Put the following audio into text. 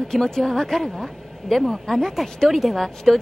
気持ちはわかるわ。でもあなた一人では人。